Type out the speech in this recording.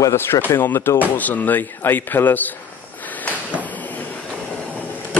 Weather stripping on the doors and the A-pillars.